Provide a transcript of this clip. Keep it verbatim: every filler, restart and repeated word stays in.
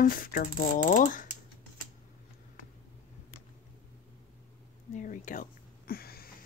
Comfortable. There we go.